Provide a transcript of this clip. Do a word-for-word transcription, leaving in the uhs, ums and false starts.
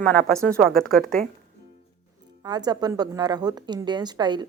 मनापासून स्वागत करते. आज आपण बघणार आहोत इंडियन स्टाईल.